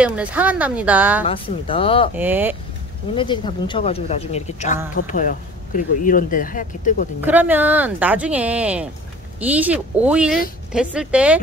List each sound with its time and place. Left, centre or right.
0.0 s speech: centre
1.2 s a woman's voice: centre
2.1 s speech: centre
3.2 s a woman's voice: centre
7.2 s speech: centre